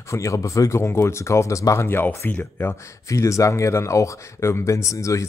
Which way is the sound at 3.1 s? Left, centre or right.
Left.